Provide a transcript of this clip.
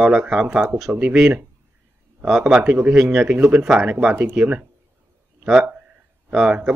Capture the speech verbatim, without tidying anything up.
Là Khám phá cuộc sống ti vi này. Đó, các bạn kích vào cái hình kính lúp bên phải này, các bạn tìm kiếm này. Đó. Rồi các.